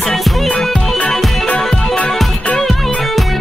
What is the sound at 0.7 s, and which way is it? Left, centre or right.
Music, centre.